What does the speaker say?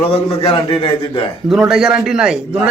কোনো গ্যারান্টি নাই দুইটা। দুটোটাই গ্যারান্টি নাই, দুটোটাই।